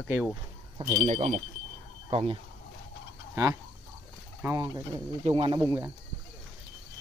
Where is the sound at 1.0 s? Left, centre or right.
Right.